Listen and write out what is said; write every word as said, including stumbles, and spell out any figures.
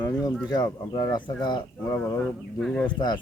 মাননীয় এমপি সাহেব, আমরা রাস্তাটা আমরা বড় দুরবস্থা।